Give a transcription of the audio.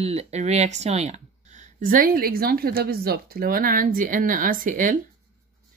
ال réaction. يعني زي ال exemple ده بالظبط، لو أنا عندي NaCl.